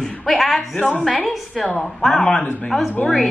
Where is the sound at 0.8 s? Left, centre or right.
Centre.